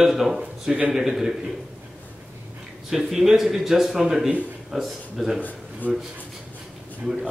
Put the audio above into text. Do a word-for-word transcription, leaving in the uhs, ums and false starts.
Down so you can get a grip here. So in females it is just from the deep, us doesn't matter. Do it, do it.